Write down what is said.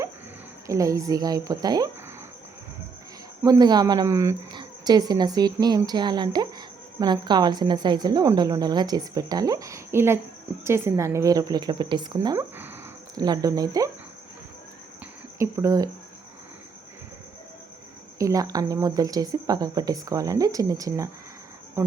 ఇలా ఈజీగా అయిపోతాయి. ముందుగా మనం చేసిన స్వీట్ని ఏం చేయాలంటే మనకు కావాల్సిన సైజుల్లో ఉండలు ఉండలుగా చేసి పెట్టాలి. ఇలా చేసిన దాన్ని వేరే ప్లేట్లో పెట్టేసుకుందాము లడ్డూనైతే. ఇప్పుడు ఇలా అన్ని ముద్దలు చేసి పక్కకు పెట్టేసుకోవాలండి. చిన్న చిన్న.